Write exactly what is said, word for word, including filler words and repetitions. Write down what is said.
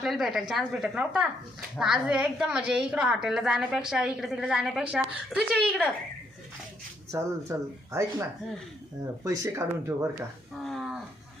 आपल्याला भेटायला चान्स भेटत नव्हता, तर आज एकदम म्हणजे इकडं हॉटेलला जाण्यापेक्षा, इकडे तिकडे जाण्यापेक्षा तुझ्या इकडं. चालेल चालेल, ऐक ना, अं, पैसे काढून ठेव बरं का. अं,